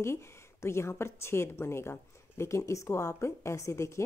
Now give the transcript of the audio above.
तो यहाँ पर छेद बनेगा, लेकिन इसको आप ऐसे देखिए।